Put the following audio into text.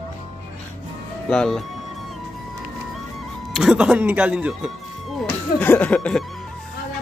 ल ल निकालिदिन्छु।